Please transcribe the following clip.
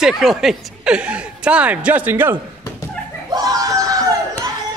Tickling. Time, Justin, go.